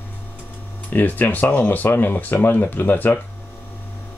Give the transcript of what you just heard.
И тем самым мы с вами максимальный преднатяг.